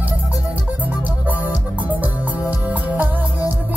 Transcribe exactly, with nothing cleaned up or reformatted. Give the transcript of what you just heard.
Ayer.